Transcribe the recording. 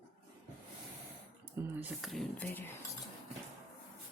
Закрию двері.